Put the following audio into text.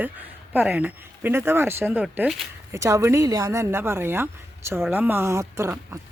പറയണേ. പിന്നത്തെ വർഷം തൊട്ട് ചവിണിയില്ല എന്ന് തന്നെ പറയാം, ചുള മാത്രം.